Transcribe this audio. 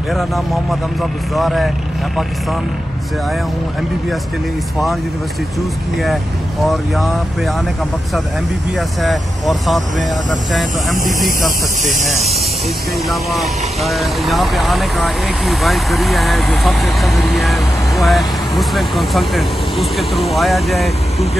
मेरा नाम मोहम्मद हमज़ा बुज़दार है। मैं पाकिस्तान से आया हूँ। MBBS के लिए इस्फहान यूनिवर्सिटी चूज़ की है और यहाँ पे आने का मकसद MBBS है और साथ में अगर चाहें तो MD भी कर सकते हैं। इसके अलावा यहाँ पे आने का एक ही वाहिद ज़रिया है जो सबसे अच्छा ज़रिया है, वो है मुस्लिम कंसल्टेंट, उसके थ्रू आया जाए क्योंकि।